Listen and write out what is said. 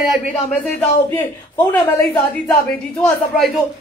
ရိုက်ပေးတာ message ကိုပြေးဖုန်းနံပါတ်လိပ်စာအတိအကျပေးဒီကျိုးက surprise ကျိုး။